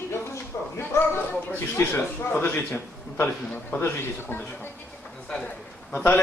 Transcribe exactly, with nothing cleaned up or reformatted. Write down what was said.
Я зачитав. Неправда? Тише, тише, подождите, Наталья Филипповна, подождите секундочку. Наталья.